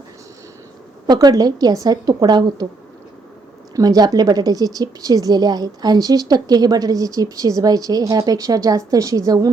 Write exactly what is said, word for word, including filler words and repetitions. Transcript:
पकडलं की असा एक तुकडा होतो, म्हणजे आपले बटाट्याचे चिप्स शिजलेले आहेत. ऐंशीच टक्के हे बटाट्याचे चिप्स शिजवायचे, ह्यापेक्षा जास्त शिजवू.